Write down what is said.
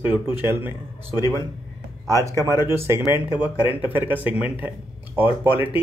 YouTube channel में। So everyone, आज का हमारा जो सेगमेंट है वह करंट अफेयर का सेगमेंट है और पॉलिटी।